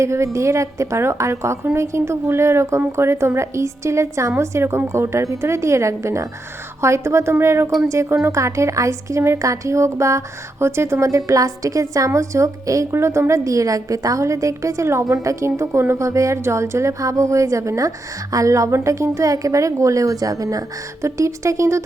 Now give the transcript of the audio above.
এভাবে দিয়ে রাখতে পারো। আর কখনোই কিন্তু ভুলে এরকম করে তোমরা স্টিলের চামচ এরকম কৌটার ভিতরে দিয়ে রাখবে না। হয়তোবা তোমরা এরকম যে কোনো কাঠের আইসক্রিমের কাঠি হোক বা হচ্ছে তোমাদের প্লাস্টিকের চামচ হোক, এইগুলো তোমরা দিয়ে রাখবে। তাহলে দেখবে যে লবণটা কিন্তু কোনোভাবে আর জলজলে ভাবও হয়ে যাবে না, আর লবণটা কিন্তু একেবারে গলেও যাবে না। তো টিপসটা কিন্তু।